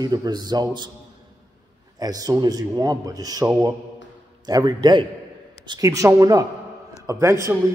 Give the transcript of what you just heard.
The results as soon as you want, but just show up every day. Just keep showing up. Eventually,